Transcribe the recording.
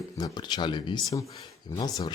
На причалі 8, і в нас завершилася.